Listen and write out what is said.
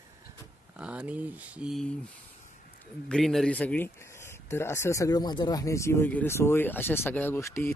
आणि ही ग्रीनरी सगळी. तर असं सगळं माझं राहण्याची वगैरे सोय, अशा सगळ्या गोष्टी.